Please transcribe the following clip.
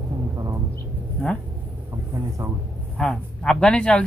হ্যাঁ, আফগানি চাউল। হ্যাঁ, আফগানি চাউল।